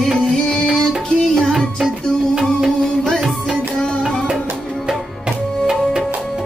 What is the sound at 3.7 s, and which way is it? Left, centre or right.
Music, left.